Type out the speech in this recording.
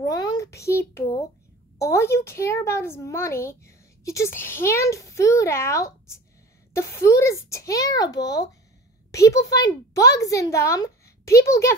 Wrong people. All you care about is money. You just hand food out. The food is terrible. People find bugs in them. People get